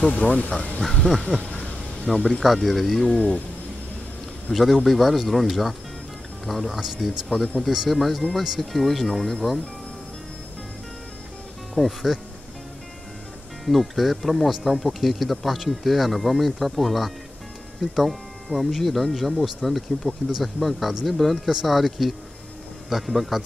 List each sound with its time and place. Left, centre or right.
0.1 s speech: left
0.8 s speech: centre
2.1 s speech: centre
2.4 s speech: centre
3.1 s speech: centre
4.5 s speech: centre
11.7 s speech: centre
13.7 s speech: centre